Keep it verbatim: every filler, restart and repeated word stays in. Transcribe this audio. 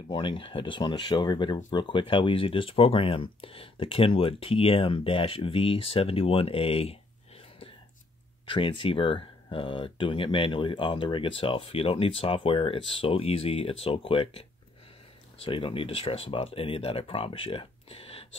Good morning. I just want to show everybody real quick how easy it is to program the Kenwood T M V seventy-one A transceiver, uh, doing it manually on the rig itself. You don't need software. It's so easy. It's so quick. So you don't need to stress about any of that, I promise you.